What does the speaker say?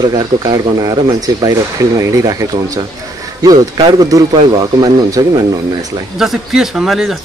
प्रकारको कार्ड बनाएर मान्छे बाहिर फिल्डमा हिँडिराखेको हुन्छ। यो कार्डको दुरुपयोग भएको मान्नुहुन्छ कि मान्नुहुन्न यसलाई? जस्तै प्रेस भन्नाले।